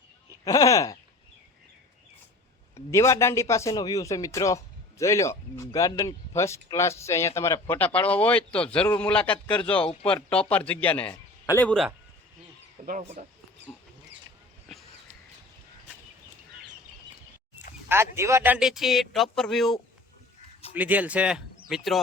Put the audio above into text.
દીવાદાંડી પાસેનો view છે મિત્રો, જોઈ લો. Garden first class છે. અહીંયા તમારે ફોટા પાડવા હોય તો જરૂર મુલાકાત કરજો ઉપર ટોપર જગ્યાને. હાલે પૂરા. આ દીવાદાંડીથી ટોપર વ્યૂ લીધેલ છે મિત્રો.